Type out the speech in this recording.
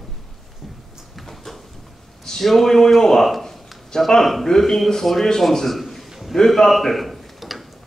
COYOYO は Japan Looping Solutions Loop Up。